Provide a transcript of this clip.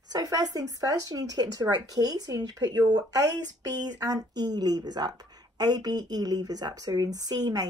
So first things first, you need to get into the right key. So you need to put your A's, B's and E levers up. A, B, E levers up. So you're in C major.